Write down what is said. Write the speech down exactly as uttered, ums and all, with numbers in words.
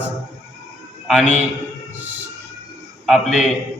आणि आपले.